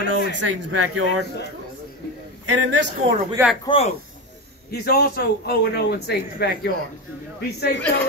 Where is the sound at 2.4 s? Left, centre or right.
Right.